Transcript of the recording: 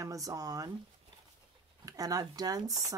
Amazon, and I've done